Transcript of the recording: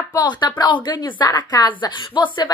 Porta para organizar a casa. Você vai